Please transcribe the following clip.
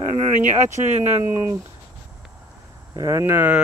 Nyi achu nan.